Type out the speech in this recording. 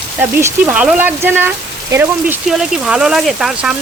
তা বৃষ্টি ভালো লাগছে না, এরকম বৃষ্টি হলে কি ভালো লাগে? তার সামনে।